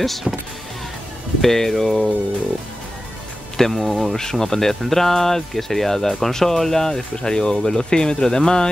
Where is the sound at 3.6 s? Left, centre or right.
Centre.